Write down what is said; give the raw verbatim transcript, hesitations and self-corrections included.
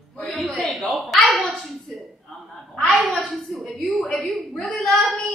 Well, you can't go from. I want you to. I'm not going. I want you to. If you if you really love me.